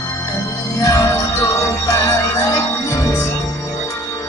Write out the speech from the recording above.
And the hours go by like minutes.